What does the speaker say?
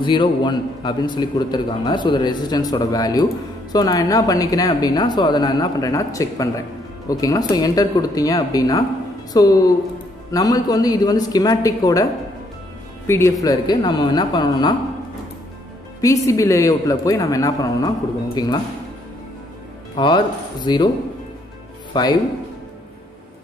01 அப்படின்னு சொல்லி கொடுத்துருக்காங்க. ஸோ இந்த ரெசிஸ்டன்ஸோட வேல்யூ. ஸோ நான் என்ன பண்ணிக்கிறேன் அப்படின்னா, ஸோ அதை நான் என்ன பண்ணுறேன்னா செக் பண்ணுறேன். ஓகேங்களா? ஸோ என்டர் கொடுத்தீங்க அப்படின்னா, ஸோ நம்மளுக்கு வந்து இது வந்து ஸ்கிமேட்டிக்கோட பிடிஎஃப்ல இருக்குது. நம்ம என்ன பண்ணணும்னா பிசிபி லேஅவுட்டில் போய் நம்ம என்ன பண்ணணும்னா கொடுக்கணும். ஓகேங்களா? R05.